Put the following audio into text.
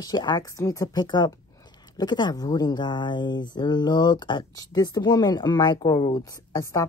She asked me to pick up. Look at that rooting, guys. Look at this woman, Microroots. I stopped.